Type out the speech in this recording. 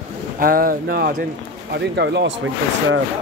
No, I didn't. I didn't go last week because.